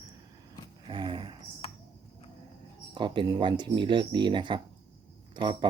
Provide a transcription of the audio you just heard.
ก็เป็นวันที่มีฤกษ์ดีนะครับ ก็ประ